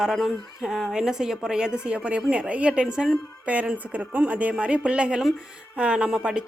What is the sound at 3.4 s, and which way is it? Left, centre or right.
A woman's voice, right.